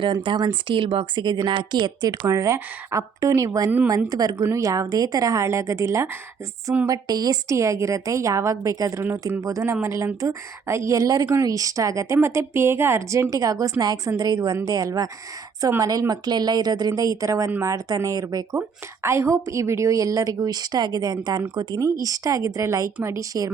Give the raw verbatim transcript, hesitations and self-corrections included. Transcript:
ಇರುವಂತಹ ಒಂದು ಸ್ಟೀಲ್ ಬಾಕ್ಸಿಗೆ ಇದನ್ನು ಹಾಕಿ ಎತ್ತಿಟ್ಕೊಂಡ್ರೆ ಅಪ್ ಟು ನೀವು ಒನ್ ಮಂತ್ವರೆಗೂ ಯಾವುದೇ ಥರ ಹಾಳಾಗೋದಿಲ್ಲ. ತುಂಬ ಟೇಸ್ಟಿಯಾಗಿರುತ್ತೆ, ಯಾವಾಗ ಬೇಕಾದ್ರೂ ತಿನ್ಬೋದು. ನಮ್ಮ ಮನೇಲಂತೂ ಎಲ್ಲರಿಗೂ ಇಷ್ಟ ಆಗುತ್ತೆ. ಮತ್ತು ಬೇಗ ಅರ್ಜೆಂಟಿಗೆ ಆಗೋ ಸ್ನ್ಯಾಕ್ಸ್ ಅಂದರೆ ಇದು ಒಂದೇ ಅಲ್ವಾ. ಸೊ ಮನೇಲಿ ಮಕ್ಕಳೆಲ್ಲ ಇರೋದ್ರಿಂದ ಈ ಥರ ಒಂದು ಮಾಡ್ತಾನೆ ಇರಬೇಕು. I hope ಈ ವಿಡಿಯೋ ಎಲ್ಲರಿಗೂ ಇಷ್ಟ ಆಗಿದೆ ಅಂತ ಅನ್ಕೋತೀನಿ. ಇಷ್ಟ ಆಗಿದ್ದರೆ ಲೈಕ್ ಮಾಡಿ, ಶೇರ್.